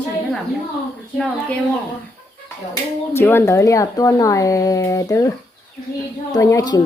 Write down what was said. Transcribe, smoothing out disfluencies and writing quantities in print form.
Tsis ua ntawd li os, tuaj no twb tuaj nyob tsis.